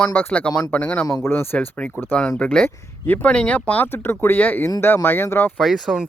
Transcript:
Comment பாக்ஸில் comment பண்ணுங்கள், நம்ம உங்களும் சேல்ஸ் பண்ணி கொடுத்தா நண்பர்களே. இப்போ நீங்கள் பார்த்துட்டு இருக்கக்கூடிய இந்த மகேந்திரா 575.